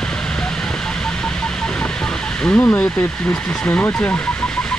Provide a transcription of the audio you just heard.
Ну, на этой оптимистичной ноте.